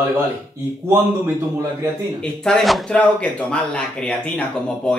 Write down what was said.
Vale, vale. ¿Y cuándo me tomo la creatina? Está demostrado que tomar la creatina como